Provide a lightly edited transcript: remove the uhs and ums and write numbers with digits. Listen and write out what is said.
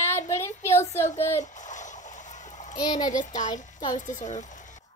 But it feels so good. And I just died. That was deserved.